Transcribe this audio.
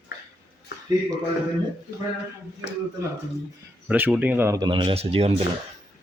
ഈ കൊട്ടാരത്തിന്റെ ഇവിടെയാണ് ഷൂട്ടിങ്ങുകളൊക്കെ നടത്തുന്നത്. ഇവിടെ ഷൂട്ടിംഗ് ഒക്കെ നടക്കുന്നുണ്ട് അല്ലേ സജീകരണത്തിൽ.